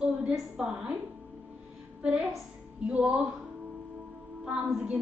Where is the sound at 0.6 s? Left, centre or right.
Centre.